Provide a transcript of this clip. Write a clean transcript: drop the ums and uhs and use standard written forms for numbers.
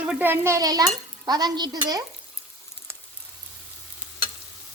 விட்டு எண்ணெயில எல்லாம் வதங்கிட்டுது.